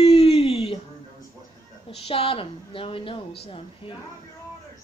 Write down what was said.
I shot him. Now he knows I'm here.